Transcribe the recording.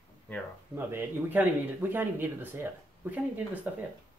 Yeah, right. My bad. We can't even edit. We can't even edit this out. We can't even edit this stuff out.